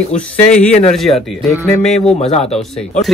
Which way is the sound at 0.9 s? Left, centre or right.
Centre.